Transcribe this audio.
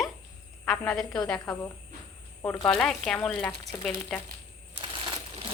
আপনাদেরকেও দেখাবো ওর গলায় কেমন লাগছে বেলটা।